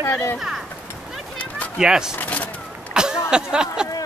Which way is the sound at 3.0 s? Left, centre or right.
Centre.